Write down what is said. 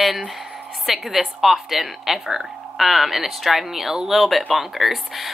Sick this often ever, and it's driving me a little bit bonkers.